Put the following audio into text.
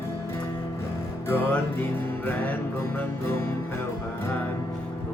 แดดร้อนดินแรงลมระงมแผ่วพาน